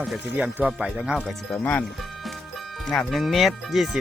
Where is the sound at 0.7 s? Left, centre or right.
Centre.